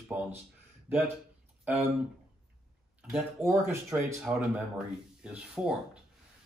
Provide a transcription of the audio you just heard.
Response that orchestrates how the memory is formed.